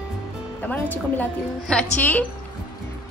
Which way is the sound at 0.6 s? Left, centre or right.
Centre.